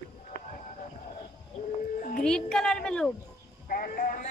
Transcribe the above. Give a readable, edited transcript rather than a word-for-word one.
Green colour balloon.